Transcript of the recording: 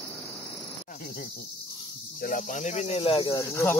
चला, पानी भी नहीं लाया तुम लोग।